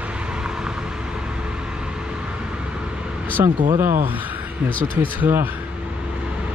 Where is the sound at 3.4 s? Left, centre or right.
Right.